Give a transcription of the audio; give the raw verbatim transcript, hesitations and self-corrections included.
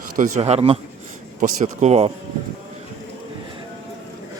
Хтось вже гарно посвяткував.